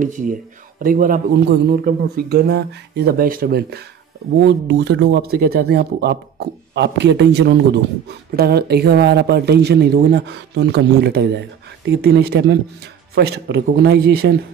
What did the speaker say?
चाहिए। और एक बार आप उनको इग्नोर कर दो, सीख गए ना, is the best man. वो दूसरे लोग आपसे क्या चाहते हैं, आपकी अटेंशन उनको दो, बट अगर एक बार आप अटेंशन नहीं दोगे ना तो उनका मुंह लटक जाएगा। ठीक है, तीन स्टेप में, फर्स्ट रिकॉग्नाइजेशन।